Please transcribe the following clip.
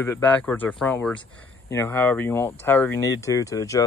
Move it backwards or frontwards, you know, however you want, however you need to adjust.